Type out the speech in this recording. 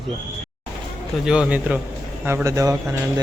તો જો મિત્રો, આપણે દવાખાના અંદર.